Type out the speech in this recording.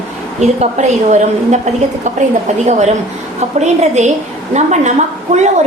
இதுக்கப்புறம் இது வரும், இந்த பதிகத்துக்கு அப்புறம் இந்த பதிகம் வரும் அப்படின்றது நமக்குள்ள ஒரு